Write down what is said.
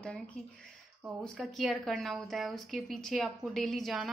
होता है ना कि उसका केयर करना होता है, उसके पीछे आपको डेली जाना।